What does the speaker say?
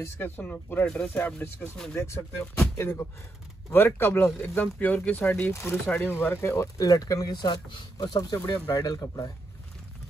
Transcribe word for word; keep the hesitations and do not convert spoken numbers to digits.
Description में पूरा address है, आप डिस्क्रिप्शन में देख सकते हो। ये देखो वर्क का ब्लाउज, एकदम प्योर की साड़ी, पूरी साड़ी में वर्क है और लटकन के साथ, और सबसे बढ़िया ब्राइडल कपड़ा है।